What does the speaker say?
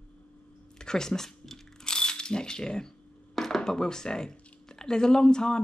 Christmas next year, but we'll see. There's a long time.